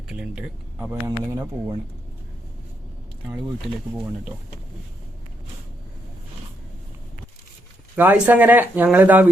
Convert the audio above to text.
ഉണ്ട്. അപ്പോൾ ഞങ്ങളിങ്ങനെ പോവാണ്, ഞങ്ങൾ വീട്ടിലേക്ക് പോവാണ് കേട്ടോ. ഗായ്സ്, അങ്ങനെ ഞങ്ങളിതാ.